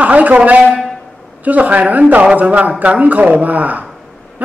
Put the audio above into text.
海口呢，就是海南岛的什么港口嘛。